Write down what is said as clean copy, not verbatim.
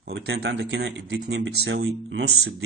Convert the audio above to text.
وبالتالي انت عندك هنا ال D 2 بتساوي نص ال D.